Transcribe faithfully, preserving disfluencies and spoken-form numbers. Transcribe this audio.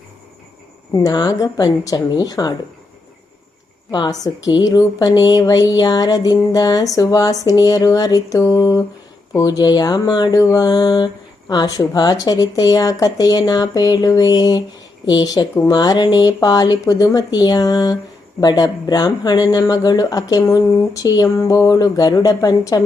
ನಾಗಪಂಚಮಿ ಹಾಡು. ವಾಸುಕಿ ರೂಪನೇ ವೈಯಾರದಿಂದ ಸುವಾಸಿನಿಯರು ಅರಿತು ಪೂಜೆಯ ಮಾಡುವ ಆ ಶುಭಾಚರಿತೆಯ ಕತೆಯ ನಾ ಪೇಳುವೆ. ಏಷ ಕುಮಾರನೇ ಪಾಲಿಪುದು ಮತಿಯ. ಬಡ ಬ್ರಾಹ್ಮಣನ ಮಗಳು ಅಕೆ ಮುಂಚಿ ಎಂಬೋಳು ಗರುಡ ಪಂಚಮಿ.